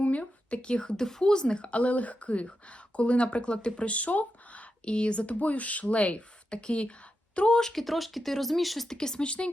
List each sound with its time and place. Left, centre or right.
0.0 s speech: left
1.6 s speech: left
3.8 s speech: left
4.9 s speech: left
6.5 s speech: left
7.6 s speech: centre
8.9 s speech: left
9.2 s speech: left